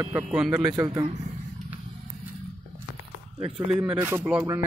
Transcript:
Laptop को अंदर ले चलता हूँ। एक्चुअली मेरे को ब्लॉग बनाने।